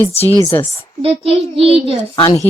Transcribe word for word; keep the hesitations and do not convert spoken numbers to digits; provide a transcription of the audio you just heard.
Is Jesus. That is Jesus. And he.